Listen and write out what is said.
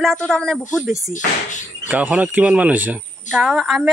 তাৰমানে বহুত বেছি। গাঁওখনত কিমান মান হৈছে? গাঁও আমি।